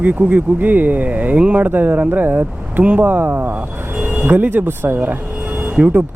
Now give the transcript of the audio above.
ಕೂಗಿ ಕೂಗಿ ಕೂಗಿ ಹೆಂಗೆ ಮಾಡ್ತಾ ಇದ್ದಾರೆ ಅಂದರೆ ತುಂಬ ಗಲೀಜೆಬ್ಬಿಸ್ತಾ ಇದ್ದಾರೆ ಯೂಟ್ಯೂಬ್.